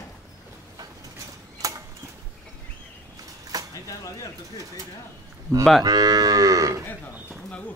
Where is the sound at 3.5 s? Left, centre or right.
Right.